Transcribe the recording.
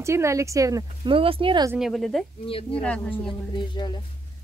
Тина Алексеевна, мы у вас ни разу не были, да? Нет, ни разу мы сюда не приезжали.